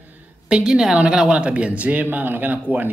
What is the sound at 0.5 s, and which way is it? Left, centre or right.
A woman's voice, centre.